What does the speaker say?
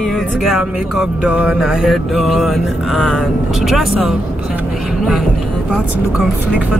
To get our makeup done, our hair done, and to dress up. And we're about to look on fleek for